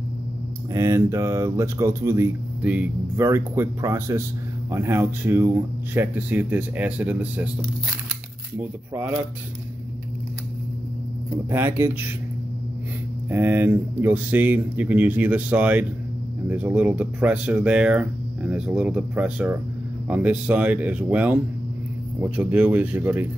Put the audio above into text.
And let's go through the very quick process on how to check to see if there's acid in the system. Move the product from the package, and you'll see you can use either side, and there's a little depressor there, and there's a little depressor on this side as well. What you'll do is you go to